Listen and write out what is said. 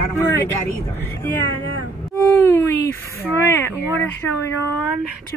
I don't want to do that either. So. Yeah, I know. Holy frick, what is going on?